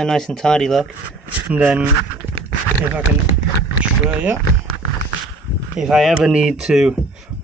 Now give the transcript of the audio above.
Nice and tidy look. And then if I can show you, if I ever need to